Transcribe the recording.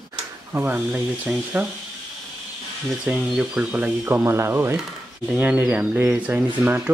अब हामीलाई यो चाहिन्छ, यो चाहिँ यो फुलको लागि गमला हो है। अन्त यहाँनिर हामीले चाइनिज माटो।